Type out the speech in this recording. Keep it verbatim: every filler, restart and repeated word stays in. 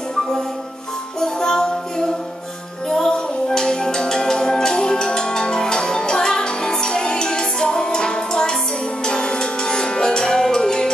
Right without you, no way. Wednesdays don't quite seem right without you.